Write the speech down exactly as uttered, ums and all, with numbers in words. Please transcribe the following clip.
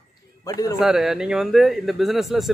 But இதில் sir, நீங்கள் வந்து இந்த பிஸ்னஸில்.